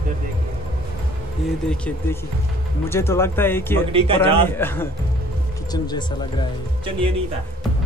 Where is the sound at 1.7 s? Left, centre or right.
Centre.